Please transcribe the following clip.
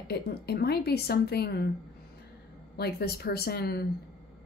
It might be something like this person